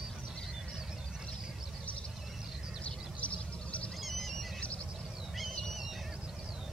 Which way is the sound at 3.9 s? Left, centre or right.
Centre.